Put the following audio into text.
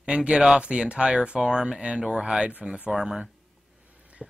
And get off the entire farm and or hide from the farmer.